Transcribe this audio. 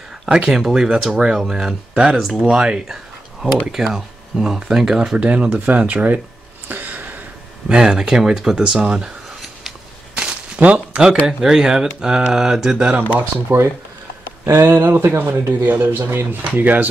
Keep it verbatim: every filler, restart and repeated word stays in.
I can't believe that's a rail, man. That is light. Holy cow. Well, thank God for Daniel Defense, right? Man, I can't wait to put this on. Well, okay, there you have it. Uh, did that unboxing for you. And I don't think I'm gonna do the others. I mean, you guys